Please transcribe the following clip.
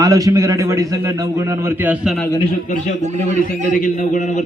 महालक्ष्मी गराटेवाडी संघ 9 गुणांवरती असताना गणेश उत्कर्ष घुमलेवाडी संघ देखील 9 गुणांवरती.